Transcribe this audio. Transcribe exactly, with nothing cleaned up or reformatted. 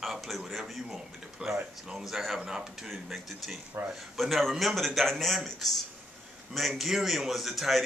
I'll play whatever you want me to play, Right. as long as I have an opportunity to make the team. Right. But now remember the dynamics. Mangurian was the tight